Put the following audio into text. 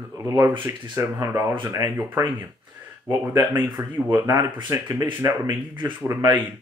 A little over $6,700 in annual premium. What would that mean for you? Well, 90% commission, that would mean you just would have made